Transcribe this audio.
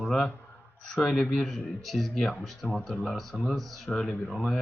Şöyle bir çizgi yapmıştım hatırlarsanız. Şöyle bir onay.